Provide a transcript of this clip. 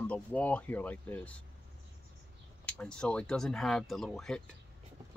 The wall here like this. And so it doesn't have the little hit.